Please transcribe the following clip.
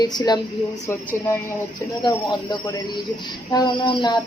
দেখছিলাম ভিউজ হচ্ছে না, ইয়ে হচ্ছে না, তো বন্ধ করে দিয়েছি। কারণ না।